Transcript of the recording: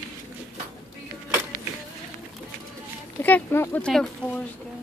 Okay, well, let's go. Tank 4 is good.